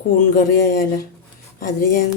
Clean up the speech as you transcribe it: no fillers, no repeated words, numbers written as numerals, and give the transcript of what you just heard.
കൂൺ കറി ആയാലോ. അതിൽ ഞാൻ